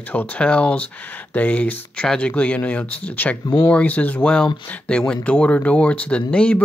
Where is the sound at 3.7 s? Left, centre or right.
Left.